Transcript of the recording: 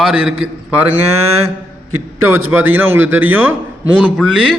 இருக்குது. பாருங்கள், கிட்ட வச்சு பார்த்தீங்கன்னா உங்களுக்கு தெரியும் 3.